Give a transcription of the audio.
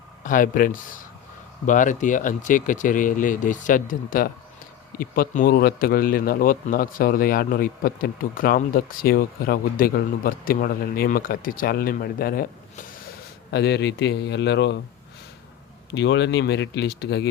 Hi friends, ಭಾರತೀಯ ಅಂಚೆ ಕಚೇರಿಯಲ್ಲಿ ದೇಶಾದ್ಯಂತ 23 ವೃತ್ತಗಳಲ್ಲಿ 44,228 ಗ್ರಾಮ ಡಾಕ್ ಸೇವಕರ ಹುದ್ದೆಗಳನ್ನು ಭರ್ತಿ ಮಾಡಲು ನೇಮಕಾತಿ ಚಾಲನೆ ಮಾಡಿದ್ದಾರೆ. ಅದೇ ರೀತಿ ಎಲ್ಲರೂ ಏಳನೇ ಮೆರಿಟ್ ಲಿಸ್ಟ್ಗಾಗಿ.